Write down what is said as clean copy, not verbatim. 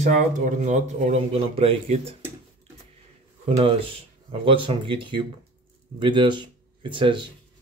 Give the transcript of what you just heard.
Out or not, or I'm gonna break it. Who knows? I've got some YouTube videos. It says.